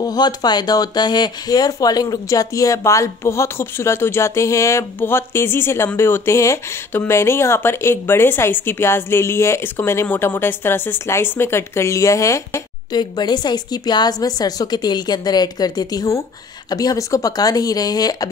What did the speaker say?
बहुत फ़ायदा होता है, हेयर फॉलिंग रुक जाती है, बाल बहुत खूबसूरत हो जाते हैं, बहुत तेज़ी से लंबे होते हैं। तो मैंने यहाँ पर एक बड़े साइज़ की प्याज ले ली है, इसको मैंने मोटा मोटा इस तरह से स्लाइस में कट कर लिया है। तो एक बड़े साइज़ की प्याज मैं सरसों के तेल के अंदर ऐड कर देती हूँ। अभी हम इसको पका नहीं रहे हैं। अभी।